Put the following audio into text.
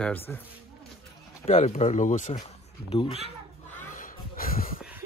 शहर से, प्यारे प्यारे लोगों से दूर।